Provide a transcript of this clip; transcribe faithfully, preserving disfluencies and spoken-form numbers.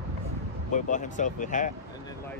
Boy bought himself a hat. And then like.